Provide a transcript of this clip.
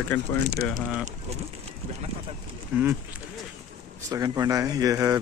Second point यहाँ second point आए, ये है।